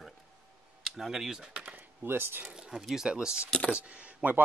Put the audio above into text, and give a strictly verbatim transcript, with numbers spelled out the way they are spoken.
Now I'm gonna use that list. I've used that list because when I bought